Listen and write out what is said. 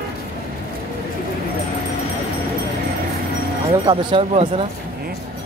Uncle কাদের সাহেব আছে না?